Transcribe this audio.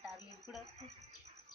टारली कुठं?